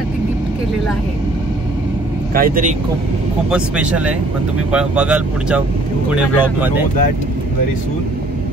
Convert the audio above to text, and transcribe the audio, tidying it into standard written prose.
Gift केलेलं आहे. काहीतरी खूप खूपच स्पेशल आहे, पण तुम्ही बघाल पुढच्या पुढे ब्लॉग मध्ये. Know that very soon.